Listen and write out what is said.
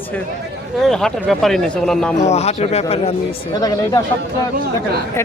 এই হাটের ব্যাপারই নিয়েছে, ওনার নাম। ও, হাটের ব্যাপারে নিয়েছে। এই দেখেন, এটা সবচেয়ে দেখেন।